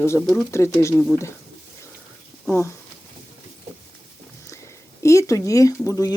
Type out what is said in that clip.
Заберу, 3 тижні буде. О. І тоді буду їх.